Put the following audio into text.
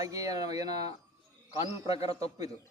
ಹಾಗೆ ಏನ ಕಾನೂನು ಪ್ರಕಾರ ತಪ್ಪಿದು.